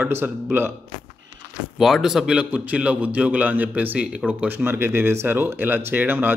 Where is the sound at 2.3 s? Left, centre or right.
Right.